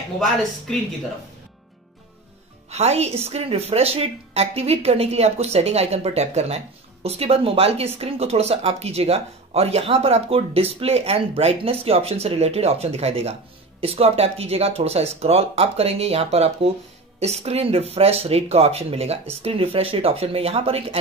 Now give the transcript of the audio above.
Mobile screen की तरफ। High screen refresh rate activate करने के लिए आपको सेटिंग आइकन पर टैप करना है। उसके बाद मोबाइल की स्क्रीन को थोड़ा सा अप कीजिएगा और यहां पर आपको display and brightness के ऑप्शन से रिलेटेड ऑप्शन दिखाई देगा। इसको आप टैप कीजिएगा, थोड़ा सा स्क्रॉल अप करेंगे, यहां पर आपको screen refresh rate का ऑप्शन मिलेगा। Screen refresh rate option में यहां पर एक